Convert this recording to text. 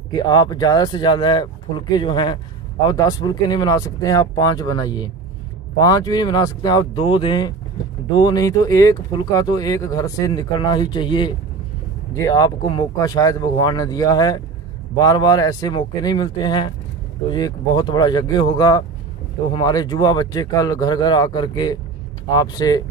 कि आप ज़्यादा से ज़्यादा फुलके जो हैं, आप 10 फुलके नहीं बना सकते हैं, आप 5 बनाइए, 5 भी नहीं बना सकते हैं, आप 2 दें, 2 नहीं तो एक फुलका तो एक घर से निकलना ही चाहिए। ये आपको मौका शायद भगवान ने दिया है, बार बार ऐसे मौके नहीं मिलते हैं। तो ये एक बहुत बड़ा यज्ञ होगा। तो हमारे युवा बच्चे कल घर घर आकर के आपसे।